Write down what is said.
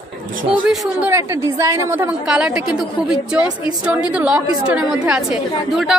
খুবই সুন্দর একটা ডিজাইনের মধ্যে এবং কালারটা কিন্তু খুবই জোস, স্টোন কিন্তু লক স্টোনের মধ্যে আছে। দুলটা।